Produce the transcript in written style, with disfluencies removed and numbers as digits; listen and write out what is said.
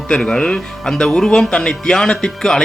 புத்தர்கள் அந்த உருவம் தன்னை தியானத்திற்கு.